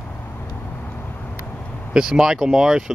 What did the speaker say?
This is Michael Mars for